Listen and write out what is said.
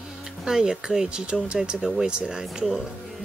那也可以集中在这个位置来做。